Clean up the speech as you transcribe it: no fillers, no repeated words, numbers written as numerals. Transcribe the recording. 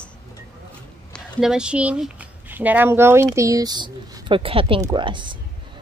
The machine that I'm going to use for cutting grass.